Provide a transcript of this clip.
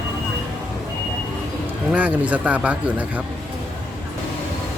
ข้างหน้าจะมีสตาร์บัคอยู่นะครับ